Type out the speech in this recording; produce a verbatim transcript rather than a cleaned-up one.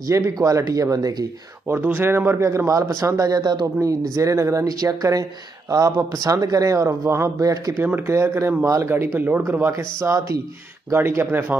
ये भी क्वालिटी है बंदे की। और दूसरे नंबर पे अगर माल पसंद आ जाता है तो अपनी ज़ेर निगरानी चेक करें, आप पसंद करें और वहाँ बैठ के पेमेंट क्लियर करें, माल गाड़ी पे लोड करवा के साथ ही गाड़ी के अपने फार्म।